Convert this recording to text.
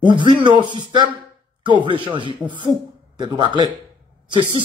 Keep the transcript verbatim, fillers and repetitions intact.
Ou vin dans un système que vous voulez changer, ou fou, tête ou pas clair. C'est.